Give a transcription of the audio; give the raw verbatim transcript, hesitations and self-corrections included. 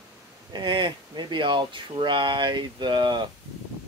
Eh, maybe I'll try the